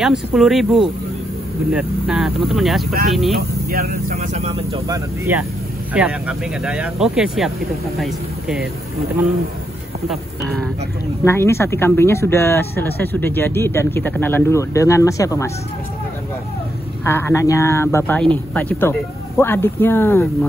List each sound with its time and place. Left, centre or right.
0.0 s speech: centre
3.6 s speech: right; by 5.4 s centre
5.9 s speech: centre
10.0 s speech: centre
17.0 s speech: centre